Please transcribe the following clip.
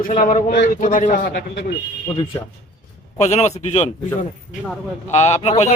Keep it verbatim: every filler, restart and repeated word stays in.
আমার কোমরের ভিতরে বাড়ি মারছে। প্রদীপ শাহ। কজন আছে? দুজন। দুজনে। আহ, আপনার কজন?